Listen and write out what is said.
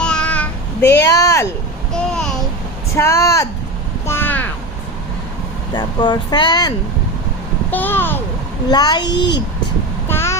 দেয়াল, ছাদ, তারপর ফ্যান, লাইট।